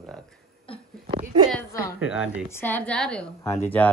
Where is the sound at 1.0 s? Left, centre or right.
Centre.